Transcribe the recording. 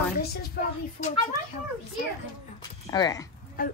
This is probably for I went through here. Okay.